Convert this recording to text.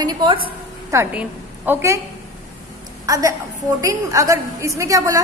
Many pods? 13. Okay, अब 14, अगर इसमें क्या बोला?